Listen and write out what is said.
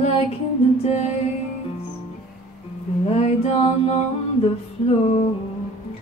Like in the days, we lie down on the floor.